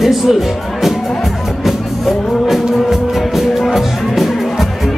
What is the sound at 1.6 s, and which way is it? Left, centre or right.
Music, centre.